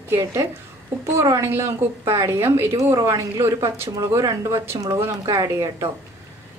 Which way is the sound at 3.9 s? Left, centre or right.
Right.